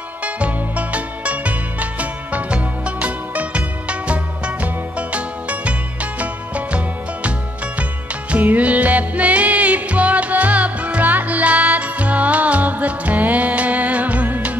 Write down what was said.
You left me for the bright lights of the town.